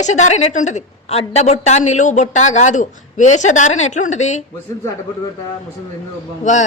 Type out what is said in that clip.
వేషధారణ ఎట్లుంటది? అడ్డబొట్ట నిలువు బొట్ట కాదు, వేషధారణ ఎట్లుంటది? ముస్లిమ్స్ అడ్డబొట్టు పెడతారా? ముస్లిం హిందూ.